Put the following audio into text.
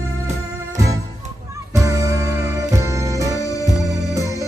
(no speech)